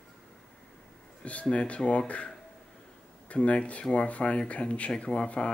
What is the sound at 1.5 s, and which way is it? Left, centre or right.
Speech, left.